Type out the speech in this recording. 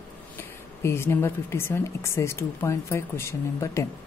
Page number 57, exercise 2.5, question number 10.